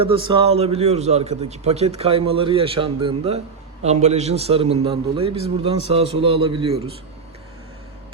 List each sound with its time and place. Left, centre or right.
0.0 s a man's voice: centre